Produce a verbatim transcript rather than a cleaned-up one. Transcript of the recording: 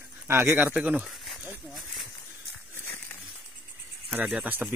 Ah, ki karepe kono. Ada di atas tebing.